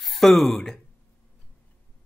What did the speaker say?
Food.